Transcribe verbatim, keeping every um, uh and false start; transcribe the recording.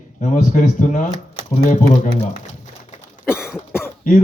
నమస్కరిస్తున్నా హృదయపూర్వకంగా. ఈ.